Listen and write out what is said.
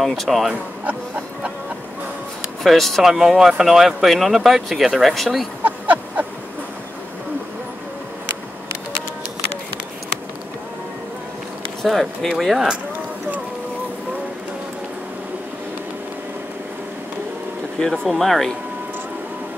Long time. First time my wife and I have been on a boat together, actually. So, here we are. The beautiful Murray.